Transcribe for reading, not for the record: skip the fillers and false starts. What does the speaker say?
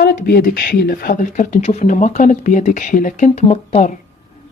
كانت بيدك حيلة. في هذا الكرت نشوف إنه ما كانت بيدك حيلة، كنت مضطر.